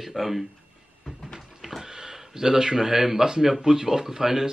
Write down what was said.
Sehr, sehr schöner Helm. Was mir positiv aufgefallen ist,